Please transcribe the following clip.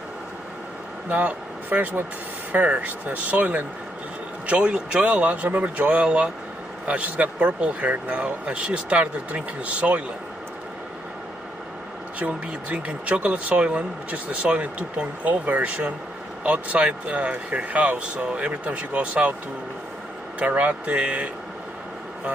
Now, first what first? Soylent, Joella, remember Joella? She's got purple hair now, and she started drinking Soylent. She will be drinking chocolate Soylent, which is the Soylent 2.0 version, outside her house. So every time she goes out to karate,